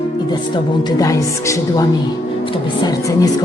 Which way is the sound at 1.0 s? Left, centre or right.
Centre.